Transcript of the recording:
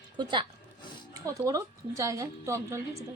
ফুচা কত বড় জায়গায় টক জল দিয়েছে।